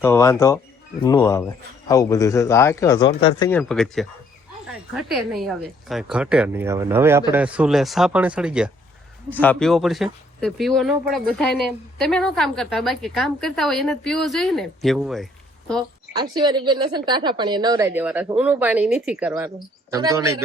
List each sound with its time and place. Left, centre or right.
0.0 s speech: centre
3.6 s speech: centre
16.1 s speech: centre